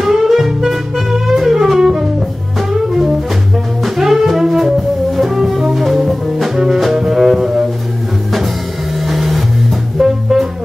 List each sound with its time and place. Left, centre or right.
0.0 s music: centre
3.8 s music: centre
9.0 s music: centre